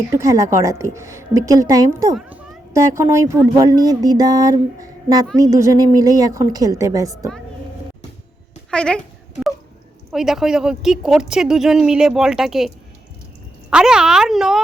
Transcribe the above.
একটু খেলা করাতে, বিকেল টাইম তো। তো এখন ওই ফুটবল নিয়ে দিদা আর নাতনি দুজনে মিলেই এখন খেলতে ব্যস্ত। হাই দেখ, ওই দেখো, ওই দেখো কি করছে দুজন মিলে বলটাকে। আরে আর।